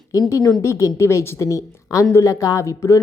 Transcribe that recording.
ఇంటి నుండి గెంటివేచితిని. అందులకా.